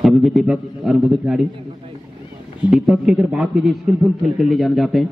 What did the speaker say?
अभी भी दीपक अनुभवी खिलाड़ी। दीपक की अगर बात कीजिए, स्किलफुल खेल के लिए जाने जाते हैं।